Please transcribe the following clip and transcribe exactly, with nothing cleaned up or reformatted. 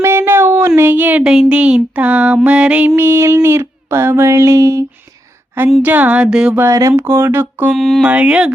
உனையடைந்தேன் தாமரை மேல் நிற்பவளே. அஞ்சாது வரம் கொடுக்கும் அழகு.